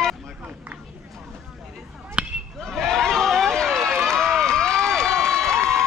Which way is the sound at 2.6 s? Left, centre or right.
Centre.